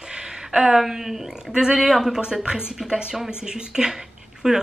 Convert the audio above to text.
Désolée un peu pour cette précipitation, mais c'est juste que il faut que je